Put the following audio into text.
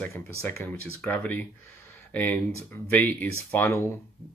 Second per second, which is gravity, and V is final.